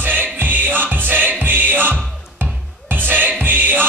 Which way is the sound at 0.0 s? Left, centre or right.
Right.